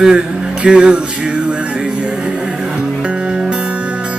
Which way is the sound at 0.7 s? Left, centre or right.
Centre.